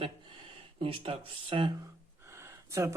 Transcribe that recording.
Ніж так все. Це.